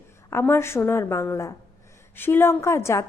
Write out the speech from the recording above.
আমার সোনার বাংলা। শ্রীলঙ্কার জাতীয়।